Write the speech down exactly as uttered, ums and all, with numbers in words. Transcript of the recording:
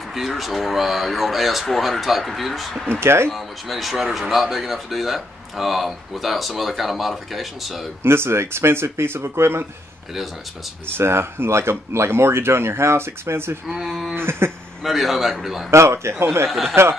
Computers or uh, your old A S four hundred type computers. Okay. Um, which many shredders are not big enough to do that um, without some other kind of modification. So and this is an expensive piece of equipment? It is an expensive piece. So like a like a mortgage on your house, expensive? Mm, maybe a home equity line. Oh, okay, home equity.